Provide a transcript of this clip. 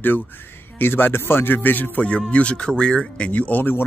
Do. He's about to fund your vision for your music career, and you only want